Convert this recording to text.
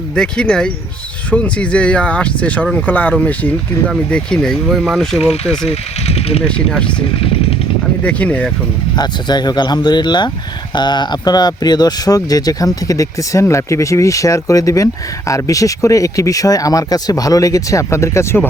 দেখি নাই, শুনছি যে আসছে শরণখোলা আরও মেশিন, কিন্তু আমি দেখি নাই। ওই মানুষে বলতেছে যে মেশিন আসছে, আমি দেখি নাই এখন। আচ্ছা, যাই হোক, আলহামদুলিল্লাহ। আপনারা প্রিয় দর্শক যে যেখান থেকে দেখতেছেন লাইভটি বেশি বেশি শেয়ার করে দিবেন। আর বিশেষ করে একটি বিষয় আমার কাছে ভালো লেগেছে, আপনাদের কাছেও।